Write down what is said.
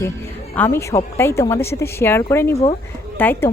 আমি সবটাই তোমাদের সাথে শেয়ার করে নিব, তাই।